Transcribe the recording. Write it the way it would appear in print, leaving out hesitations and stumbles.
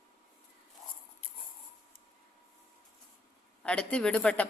அடுத்து விடுபட்ட